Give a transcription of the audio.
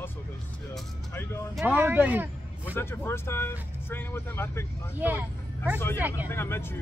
Also, 'cause, yeah. How you doing? Holiday. Was that your first time training with him? I think. Yeah. First I saw you. I think I met you.